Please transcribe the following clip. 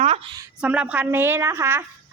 เนาะสำหรับคันนี้นะคะ